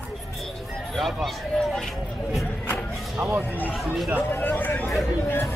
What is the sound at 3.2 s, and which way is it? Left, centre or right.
Speech, centre.